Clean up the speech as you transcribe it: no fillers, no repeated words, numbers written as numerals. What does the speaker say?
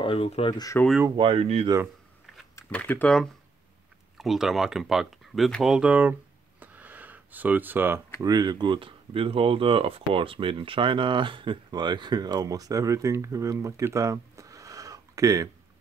I will try to show you why you need a Makita Ultramax Impact bit holder. So it's a really good bit holder, of course made in China, like almost everything with Makita. Okay.